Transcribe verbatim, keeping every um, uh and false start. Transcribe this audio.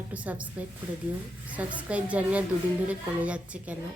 একটু সাবস্ক্রাইব করে দিও। সাবস্ক্রাইব জানি না দুদিন ধরে কমে যাচ্ছে কেন।